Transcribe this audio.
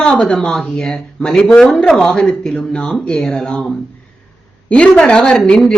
ஐராவதமாகிய மலை போன்ற வாகனத்திலும் நாம் ஏறலாம். இருவர் அவர் நின்று.